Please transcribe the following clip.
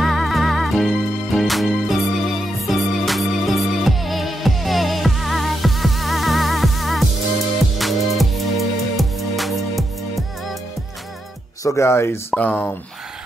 So guys,